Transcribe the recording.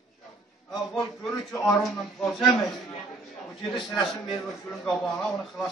Ha, o görür ki, arı ondan mübarizə eləmək istəyir. O gedir sinəsini verir o gülün qabağına, onu xilas.